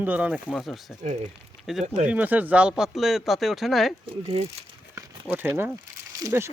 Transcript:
সুন্দর অনেক মাছ উঠছে। এই যে পুঁটি মাছের জাল পাতলে তাতে ওঠে না? ওঠে না বেশ।